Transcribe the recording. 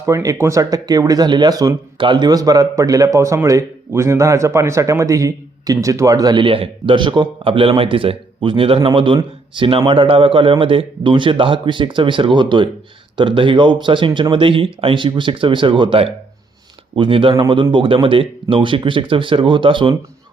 5.59% एवढे झालेले असून काल दिवसभरात पडलेल्या पावसामुळे उजनी धरणाच्या पाणीसाठ्यामध्येही किंचित वाढ झालेली आहे. दर्शको, आपल्याला माहितीच आहे, उजनी धरणामधून सीना-माढा डाव्या कालव्यामध्ये 210 क्युसेकचा विसर्ग होतोय, तर दहिगाव उपसा सिंचनमध्येही 80 क्युसेकचा विसर्ग होत आहे. उजनी धरणामधून बोगद्यामध्ये 900 क्युसेकचा विसर्ग होत असून.